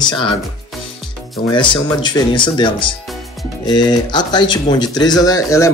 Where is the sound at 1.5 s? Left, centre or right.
Centre.